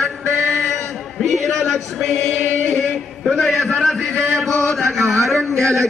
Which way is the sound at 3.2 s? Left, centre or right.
Centre.